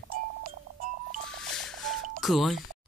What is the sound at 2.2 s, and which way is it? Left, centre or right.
Speech, centre.